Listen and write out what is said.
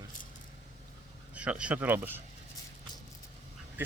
Що ти робиш?